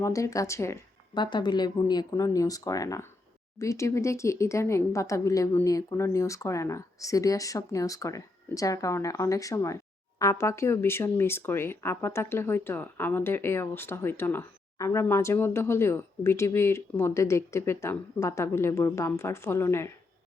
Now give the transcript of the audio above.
আমাদের গাছের বাতাবি লেবু নিয়ে কোনো নিউজ করে না। বিটিভি দেখি ইদানিং বাতাবি লেবু নিয়ে কোনো নিউজ করে না, সিরিয়াস সব নিউজ করে, যার কারণে অনেক সময় আপাকেও ভীষণ মিস করি। আপা থাকলে হয়তো আমাদের এই অবস্থা হইতো না। আমরা মাঝে মধ্যে হলেও বিটিভির মধ্যে দেখতে পেতাম বাতাবি লেবুর বাম্পার ফলনের।